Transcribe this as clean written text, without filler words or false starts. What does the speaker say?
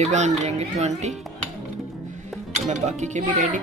ये बन जाएंगे 20। तो मैं बाकी के भी रेडी।